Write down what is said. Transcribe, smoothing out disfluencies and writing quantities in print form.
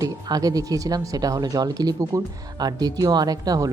আগে দেখিয়েছিলাম সেটা হলো জলকেলি পুকুর, আর দ্বিতীয় আরেকটা হলো।